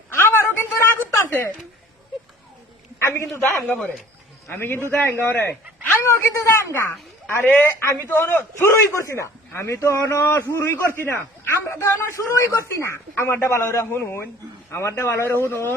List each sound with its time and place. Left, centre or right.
0.2 s a sound: left
3.0 s a man's voice: left
3.3 s a man's voice: left